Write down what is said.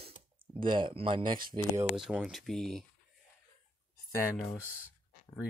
That my next video is going to be Thanos.